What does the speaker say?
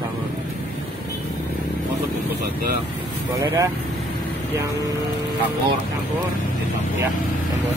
Sama. Masuk bungkus aja. Boleh dah. Yang campur. Campur. Ya, campur. Ya, campur.